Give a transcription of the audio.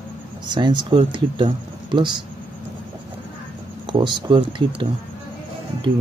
Sine square theta plus cos square theta.